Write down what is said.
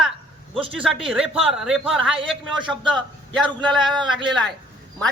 गोष्टीसाठी refer refer हा एकमेव शब्द या रुग्णालयाला लागलेला आहे.